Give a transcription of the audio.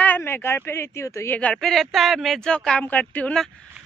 मैं घर पे रहती हूँ तो ये घर पे रहता है। मैं जो काम करती हूँ ना।